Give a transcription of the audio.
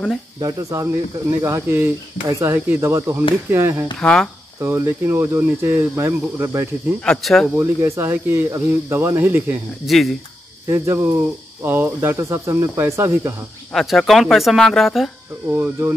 ने? डॉक्टर साहब ने कहा कि ऐसा है कि दवा तो हम लिख के आए हैं। हाँ। तो लेकिन वो जो नीचे मैम बैठी थी, अच्छा, वो बोली कि ऐसा है कि अभी दवा नहीं लिखे हैं। जी जी। फिर जब डॉक्टर साहब से हमने पैसा भी कहा। अच्छा, कौन पैसा मांग रहा था? वो जो।